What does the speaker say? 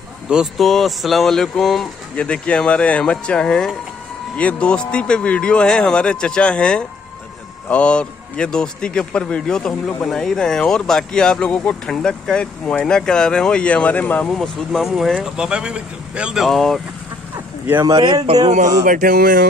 दोस्तों अस्सलाम वालेकुम। ये देखिए हमारे अहमद चा हैं, ये दोस्ती पे वीडियो है, हमारे चचा हैं और ये दोस्ती के ऊपर वीडियो तो हम लोग बना ही रहे हैं और बाकी आप लोगों को ठंडक का एक मुआयना करा रहे हो। ये हमारे मामू मसूद मामू हैं और ये हमारे पप्पू मामू बैठे हुए हैं।